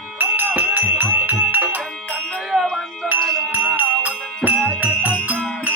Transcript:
என் தந்தைய வந்தானா உன்னை தேட தந்தானா.